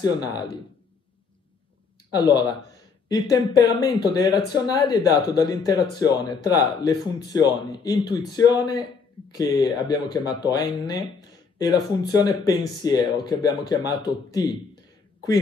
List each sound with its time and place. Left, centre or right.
0.0 s speech: centre
2.1 s speech: centre